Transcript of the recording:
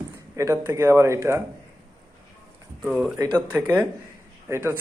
এটার থেকে আবার এটা, তো এটার থেকে এটার।